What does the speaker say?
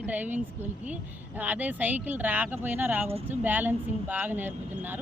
Driving స్కూల్కి అదే cycle రాకపోయినా రావచ్చు, బ్యాలెన్సింగ్ బాగా నేర్పుతున్నారు.